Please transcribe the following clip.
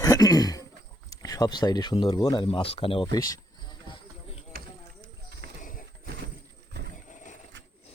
সব সাইডে সুন্দরবন আর মাঝখানে অফিস।